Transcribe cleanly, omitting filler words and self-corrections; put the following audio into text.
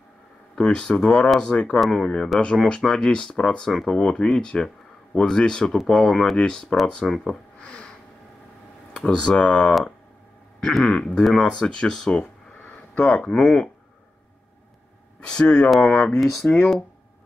То есть в два раза экономия. Даже, может, на 10%. Вот, видите? Вот здесь вот упало на 10% за 12 часов. Так, ну, все я вам объяснил.